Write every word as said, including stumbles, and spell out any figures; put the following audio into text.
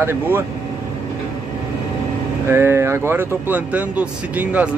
De boa. É, agora eu tô plantando seguindo as